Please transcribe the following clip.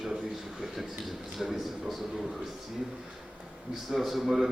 Інших фахівців, спеціалістів, посадових осіб місцевого самоврядування.